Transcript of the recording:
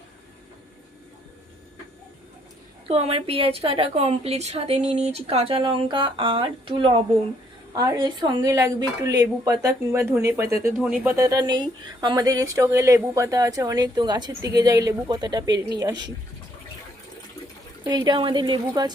তো আমার পেঁয়াজ কাটা কমপ্লিট, সাথে নিয়ে নিয়েছি কাঁচা লঙ্কা আর একটু লবণ, আর এর সঙ্গে লাগবে একটু লেবু পাতা কিংবা ধনে পাতা। তো ধনে পাতাটা নেই আমাদের স্টকে, লেবু পাতা আছে অনেক, তো গাছের থেকে যাই লেবু পাতাটা পেরে নিয়ে আসি। তো এইটা আমাদের লেবু গাছ।